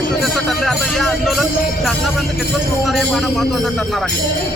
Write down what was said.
ठरले. आता या आंदोलन शासनापर्यंत कितपत पोहोचणार हे पाहणं महत्त्वाचं ठरणार आहे.